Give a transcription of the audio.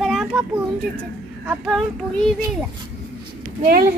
அப்புறம்ப்பா புரிஞ்சிச்சு, அப்புறம் புரியவே இல்லை. வேலை.